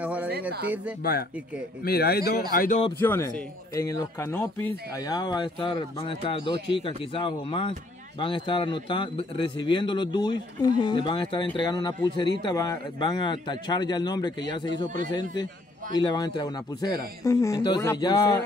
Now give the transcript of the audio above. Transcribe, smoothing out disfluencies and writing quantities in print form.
Mejor a divertirse. Vaya. Mira, hay dos opciones. Sí. En los canopis, allá van a estar dos chicas quizás o más. Van a estar anotando, recibiendo los DUIs, les van a estar entregando una pulserita, van a tachar ya el nombre que ya se hizo presente y le van a entregar una pulsera. Entonces ya.